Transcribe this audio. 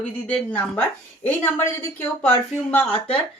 দিদিদের নাম্বার। এই নাম্বারে যদি কেউ পারফিউম বা আতার।